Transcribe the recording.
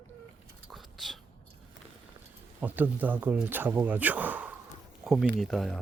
그렇죠. 어떤 닭을 잡아가지고 고민이다. 야.